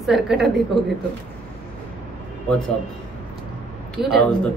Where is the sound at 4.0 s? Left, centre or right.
Centre.